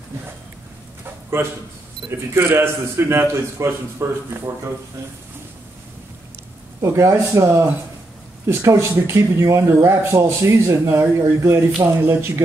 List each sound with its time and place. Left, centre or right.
1.3 s speech: right
6.8 s speech: right